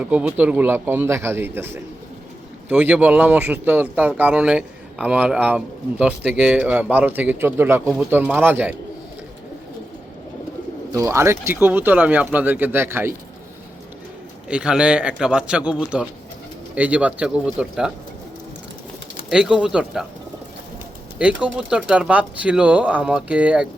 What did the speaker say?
কবুতরগুলা কম দেখা যাইতেছে। তো ওই যে বললাম, অসুস্থতার কারণে আমার 10 থেকে 12 থেকে 14টা কবুতর মারা যায়। তো আরেকটি কবুতর আমি আপনাদেরকে দেখাই। এখানে একটা বাচ্চা কবুতর, এই যে বাচ্চা কবুতরটা, এই কবুতরটার বাপ ছিল আমাকে এক